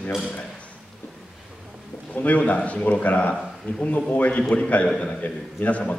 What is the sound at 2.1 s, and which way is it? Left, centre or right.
A man's voice, left.